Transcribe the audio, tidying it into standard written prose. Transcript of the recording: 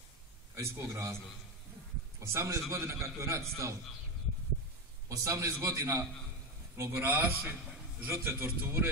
A iz kog razloga? 18 godina kako je rat stao. 18 godina logoraši, žrtve torture.